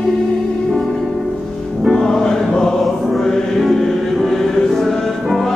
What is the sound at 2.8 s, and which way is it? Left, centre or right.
Music, centre.